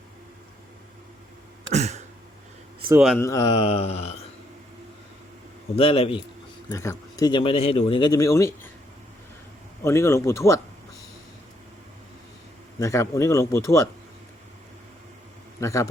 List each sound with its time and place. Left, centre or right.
1.7 s a sound: right
3.2 s speech: centre
5.7 s speech: left
9.8 s speech: centre
12.8 s speech: centre
15.6 s speech: centre